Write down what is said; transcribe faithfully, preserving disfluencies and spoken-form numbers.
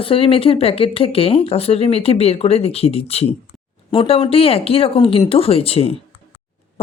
কাসুরি মেথির প্যাকেট থেকে কাসুরি মেথি বের করে দেখিয়ে দিচ্ছি। মোটামুটি একই রকম কিন্তু হয়েছে।